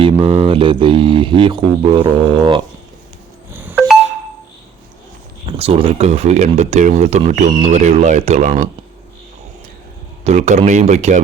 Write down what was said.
മാ ലദൈഹി ഖുബ്റാ. സൂറത്തുൽ കഹ്ഫ് 87 മുതൽ 91 വരെയുള്ള ആയത്തുകളാണ്. ദുൽഖർനൈൻ.